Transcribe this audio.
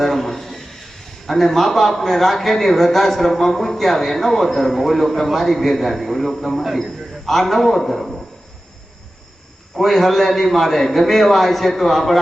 ધર્મ છે. અને મા બાપને રાખે ને વૃદ્ધાશ્રમમાં મૂકી આવે એ નવો ધર્મ. ઓલો કે મારી ભેગા નહીં, ઓલો કે મારી, આ નવો ધર્મ. કોઈ હલે નહીં મારે, ગમે એવા છે તો આપણા.